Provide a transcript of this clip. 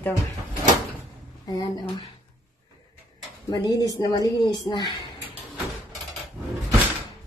Ito. Ayan, oh. Malinis na malinis na.